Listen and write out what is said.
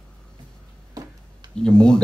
இங்கே 3.